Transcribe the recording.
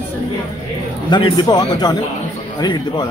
దాన్ని ఇటు తిప్పవా కొంచెం? అండి అది ఇటు తిప్పవా?